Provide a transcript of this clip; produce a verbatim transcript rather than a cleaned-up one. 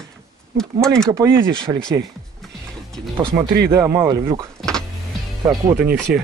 Ну, маленько поездишь, Алексей. Посмотри, да, мало ли вдруг. Так, вот они все.